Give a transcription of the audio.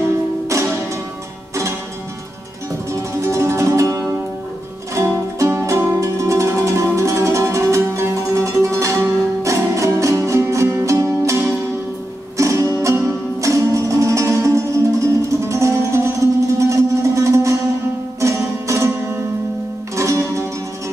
(no speech)